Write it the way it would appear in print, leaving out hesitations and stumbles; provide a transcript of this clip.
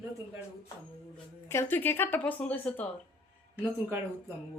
নতুন কার্ড উঠলাম। কেন, তুই কে কাঠটা পছন্দ হয়েছে তোর? নতুন কার্ড উঠলাম।